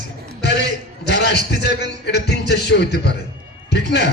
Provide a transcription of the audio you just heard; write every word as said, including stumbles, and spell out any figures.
তাহলে যারা আসতে চাইবেন এটা তিন চারশো হইতে পারে, ঠিক না?